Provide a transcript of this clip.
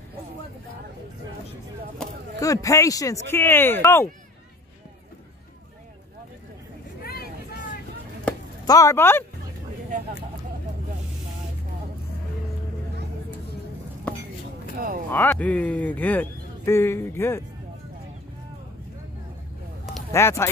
Good patience, kid. Oh. It's all right, bud. All right. Big hit. Big hit. That's how.